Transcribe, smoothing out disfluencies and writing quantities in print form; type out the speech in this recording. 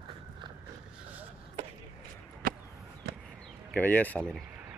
Qué belleza, miren.